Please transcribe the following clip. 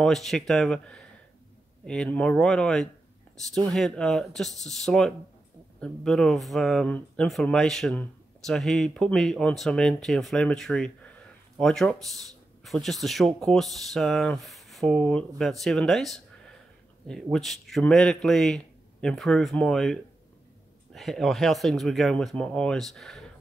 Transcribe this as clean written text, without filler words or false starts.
Eyes checked over, and my right eye still had just a slight bit of inflammation. So he put me on some anti-inflammatory eye drops for just a short course for about 7 days, which dramatically improved my or how things were going with my eyes.